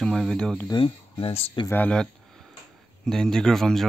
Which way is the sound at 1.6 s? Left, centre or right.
Left.